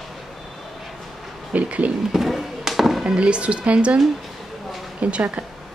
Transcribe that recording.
Really clean. And this tooth pendant, you can check.